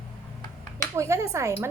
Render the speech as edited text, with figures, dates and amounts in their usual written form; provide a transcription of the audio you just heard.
พี่ปุยก็จะใส่มะ